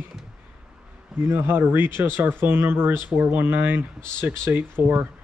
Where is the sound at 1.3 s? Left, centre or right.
Right.